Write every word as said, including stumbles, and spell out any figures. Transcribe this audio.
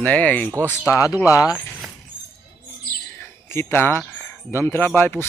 Né, encostado lá, que tá dando trabalho pro